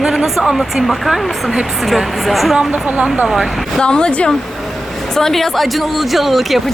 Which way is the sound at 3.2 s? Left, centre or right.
Centre.